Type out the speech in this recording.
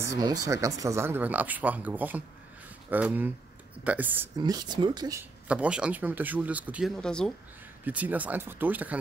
Also man muss halt ganz klar sagen, da werden Absprachen gebrochen. Da ist nichts möglich. Da brauche ich auch nicht mehr mit der Schule diskutieren oder so. Die ziehen das einfach durch. Da kann